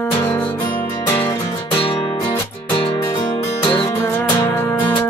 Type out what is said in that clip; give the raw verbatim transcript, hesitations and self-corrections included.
เกิดมา